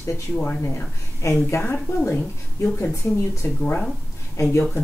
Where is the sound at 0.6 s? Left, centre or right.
Left.